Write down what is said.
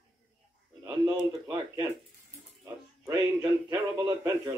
And unknown to Clark Kent, a strange and terrible adventure.